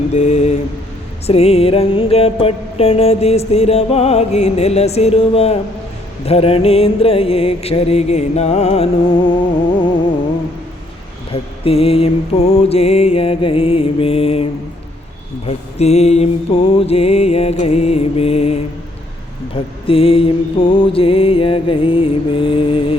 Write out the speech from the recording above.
ಶ್ರೀರಂಗಪಟ್ಟಣದಿ ಸ್ಥಿರವಾಗಿ ನೆಲೆಸಿರುವ ಧರಣೇಂದ್ರ ಯಕ್ಷರಿಗೆ ನಾನು ಭಕ್ತಿಯಿಂ ಪೂಜೆಯ ಗೈವೆ, ಭಕ್ತಿಯಿಂ ಪೂಜೆಯ ಗೈವೆ, ಭಕ್ತಿಯಿಂ ಪೂಜೆಯ ಗೈವೆ.